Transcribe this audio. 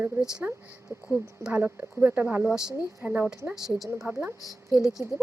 করেছিলাম, তো খুব একটা ভালো আসেনি, ফেনা ওঠে না, সেই জন্য ভাবলাম ফেলে কি দেবো।